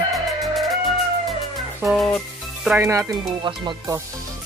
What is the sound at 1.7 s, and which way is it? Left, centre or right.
Speech, centre.